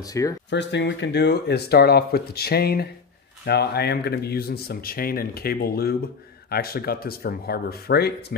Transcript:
Here. First thing we can do is start off with the chain. Now I am going to be using some chain and cable lube. I actually got this from Harbor Freight. It's